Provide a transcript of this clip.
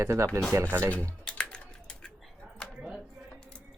त्याच्यात आपल्याला तेल काढायचे.